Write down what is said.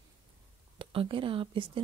तो अगर आप इस तरह।